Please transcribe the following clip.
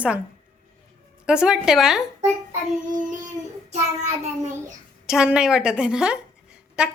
सांग, कसं वाटतंय बाळा? छान वाटत नाही. छान नाही वाटत आहे ना? टाक.